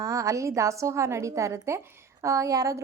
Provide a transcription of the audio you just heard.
ಅಲ್ಲಿ ದಾಸೋಹ ನಡೀತಾ ಇರುತ್ತೆ. ಯಾರಾದರೂ.